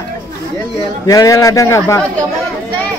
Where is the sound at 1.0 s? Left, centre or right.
Left.